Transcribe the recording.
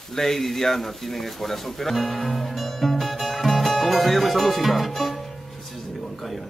Lady Diana tienen el corazón, pero ¿cómo se llama esa música? Ese es de Huancayo.